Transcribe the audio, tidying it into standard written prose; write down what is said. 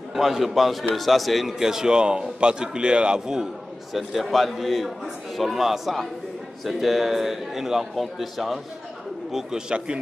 Moi, je pense que ça, c'est une question particulière à vous. Ce n'était pas lié seulement à ça. C'était une rencontre d'échange pour que chacune.